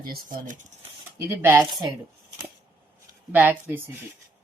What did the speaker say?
చేసుకోవాలి. ఇది back side, back piece ఇది.